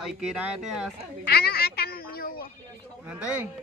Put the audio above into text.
អីគេដែរទេ? អានឹងអាកាន់ញូ មែនទេ?